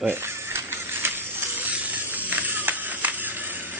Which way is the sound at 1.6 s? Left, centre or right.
Right.